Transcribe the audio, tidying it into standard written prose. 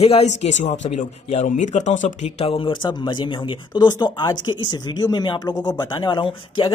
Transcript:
Hey guys, कैसे हो आप सभी लोग? यार उम्मीद करता हूँ सब ठीक ठाक होंगे और सब मजे में होंगे। तो दोस्तों आज के इस वीडियो में मैं आप लोगों को बताने वाला हूँ कि अगर